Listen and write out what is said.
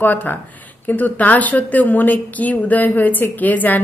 কথা, কিন্তু তা সত্ত্বেও মনে কি উদয় হয়েছে কে জানে।